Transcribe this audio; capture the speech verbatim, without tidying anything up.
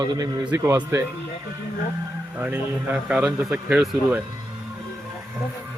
बाजूने म्युझिक वाजते आणि ह्या कारंजाचा खेळ सुरू आहे.